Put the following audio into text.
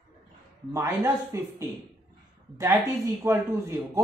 minus 15, that is equal to 0. Go.